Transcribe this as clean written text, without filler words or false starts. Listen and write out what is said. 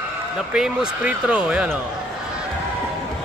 The famous free throw. Ayan o.